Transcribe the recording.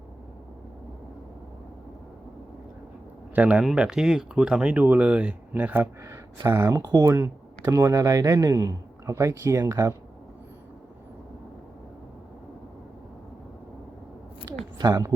จากนั้นแบบที่ครูทำให้ดูเลยนะครับ3คูณจำนวนอะไรได้1เอาใกล้เคียงครับ3คูณ